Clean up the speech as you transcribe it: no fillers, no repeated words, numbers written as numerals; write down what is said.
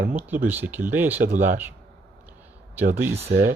Mutlu bir şekilde yaşadılar. Cadı ise.